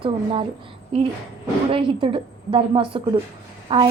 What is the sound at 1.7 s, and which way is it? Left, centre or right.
A woman's voice, right.